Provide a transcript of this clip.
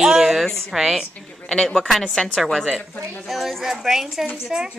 Right? And what kind of sensor was it? It was a brain sensor.